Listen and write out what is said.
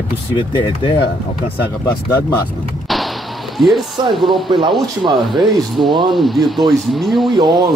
É possível até alcançar a capacidade máxima. E ele sangrou pela última vez no ano de 2011.